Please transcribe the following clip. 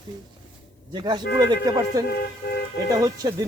যে ঘাসগুলো দেখতে পাচ্ছেন এটা হচ্ছে।